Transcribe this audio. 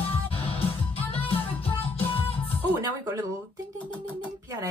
Oh, now we've got a little ding, ding, ding, ding, ding piano.